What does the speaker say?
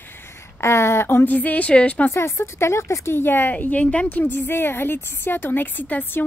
On me disait, je pensais à ça tout à l'heure parce qu'il y a une dame qui me disait, Laetitia, ton excitation.